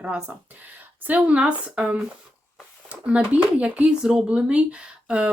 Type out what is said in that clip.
Раза. Це у нас набір, який зроблений.